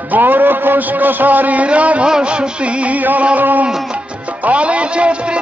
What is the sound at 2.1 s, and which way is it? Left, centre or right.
Music, right.